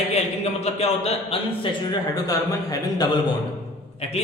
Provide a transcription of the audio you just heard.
कि एल्कीन का मतलब क्या होता है? Unsaturated hydrocarbon having double bond, at least.